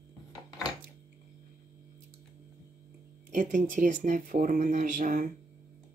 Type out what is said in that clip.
Это интересная форма ножа.